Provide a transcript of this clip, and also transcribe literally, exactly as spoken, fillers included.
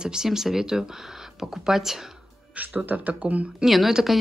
Всем советую покупать что-то в таком... Не, ну это, конечно,